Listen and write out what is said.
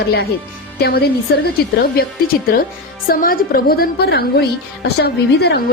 आहेत. त्यामध्ये निसर्गचित्र, व्यक्तिचित्र, समाज प्रबोधनपर रांगोळी अशा विविध रांगोळी.